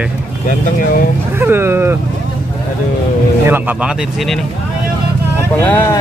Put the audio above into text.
Ganteng ya Om. Aduh. Ini lengkap banget di sini nih. Apalagi.